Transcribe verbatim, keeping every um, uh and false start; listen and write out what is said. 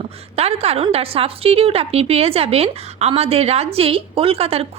তার কারণ তার সাবস্টিটিউট আপনি পেয়ে যাবেন আমাদের রাজ্যেই, কলকাতার।